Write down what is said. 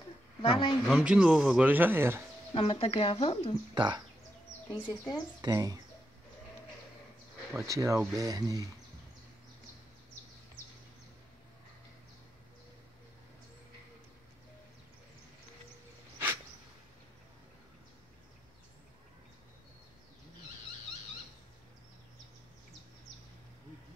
Vai lá em Vamos de novo, agora já era. Não, mas tá gravando? Tá. Tem certeza? Tem. Pode tirar o berne aí.